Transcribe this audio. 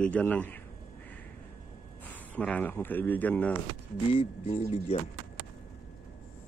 Kaibigan lang. Marami akong kaibigan na di binibigyan.